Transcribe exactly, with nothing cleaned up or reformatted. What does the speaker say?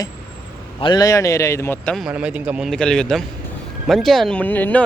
అల్నయాన్ area ఇది మొత్తం. మనమైతే ఇంకా ముందుకెళ్ళి చూద్దాం. మంచిగా ఎన్నో.